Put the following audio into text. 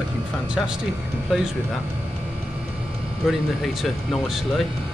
Working fantastic, I'm pleased with that. Running the heater nicely.